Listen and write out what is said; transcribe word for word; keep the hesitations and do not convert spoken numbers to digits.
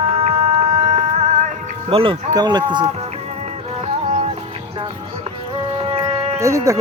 বলো কেমন লাগতেছে? এদিক দেখো।